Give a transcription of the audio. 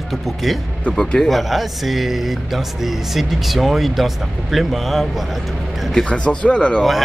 Topoké. Topoké. Voilà, c'est une danse de séduction, une danse d'accouplement, voilà. Qui est très sensuelle alors. Ouais.